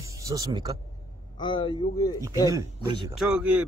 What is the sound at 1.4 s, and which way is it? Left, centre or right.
Speech, centre.